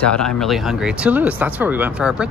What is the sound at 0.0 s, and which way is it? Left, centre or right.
Speech, centre.